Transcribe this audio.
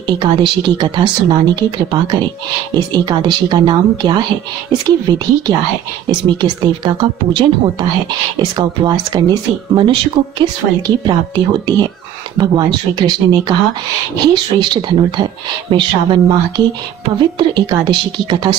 एकादशी की कथा सुनाने की कृपा करें। इस एकादशी का नाम क्या है? इसकी विधि क्या है? इसमें किस देवता का पूजन होता है? इसका उपवास करने से मनुष्य को किस फल की प्राप्ति होती है? भगवान श्री कृष्ण ने कहा, हे श्रेष्ठ धनुर्धर, मैं श्रावण माह के पवित्र एकादशी की कथा।